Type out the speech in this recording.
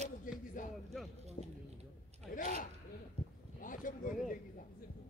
Çabuk Cengizhan. Oyna. Daha çabuk oyna Cengizhan.